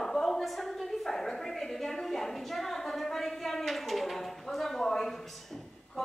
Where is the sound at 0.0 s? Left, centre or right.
Centre.